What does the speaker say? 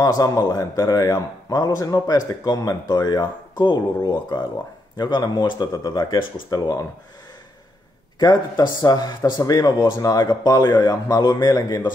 Mä oon Sammallahden Tere ja mä halusin nopeasti kommentoida kouluruokailua. Jokainen muistaa, että tätä keskustelua on käyty tässä viime vuosina aika paljon ja mä luin mielenkiintoisen